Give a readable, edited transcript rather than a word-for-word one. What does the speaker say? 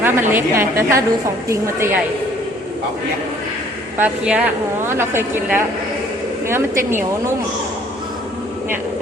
ว่ามันเล็กไง แต่ถ้าดูของจริงมันจะใหญ่ ปลาเพี้ย ปลาเพี้ยอ๋อ เราเคยกินแล้ว เนื้อมันจะเหนียวนุ่ม เนี่ย